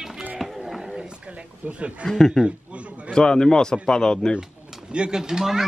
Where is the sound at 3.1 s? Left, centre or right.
Centre.